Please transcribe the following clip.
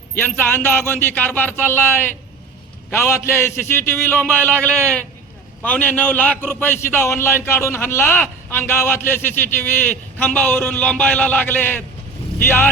यांचा अंधागोंदी कारभार चाललाय. गावातले सीसीटीव्ही लोंबाय लागले. 8.75 लाख रुपये सीधा ऑनलाईन काढून हाणला आणि गावातले सीसीटीव्ही खांबावरून लोंबायला लागले. ही.